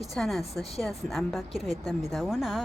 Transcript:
귀찮아서 씨앗은 안 받기로 했답니다. 워낙